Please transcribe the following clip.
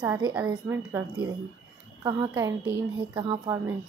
सारे अरेंजमेंट करती रही, कहाँ कैंटीन है, कहाँ।